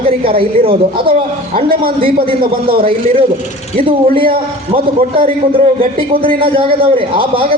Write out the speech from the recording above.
ನಾಗರಿಕರ ಇಲ್ಲಿರೋದು ಅಥವಾ ಅಂಡಮಾನ್ ದ್ವೀಪದಿಂದ ಬಂದವರ ಇಲ್ಲಿರೋದು. ಇದು ಉಳಿಯ ಮತ್ತು ಕೊಟ್ಟಾರಿ ಕುದುರು, ಗಟ್ಟಿ ಕುದುರಿನ ಜಾಗದವರೇ. ಆ ಭಾಗದ.